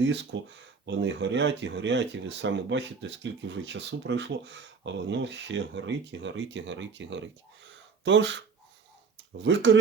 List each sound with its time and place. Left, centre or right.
0.3 s speech: right
9.4 s speech: right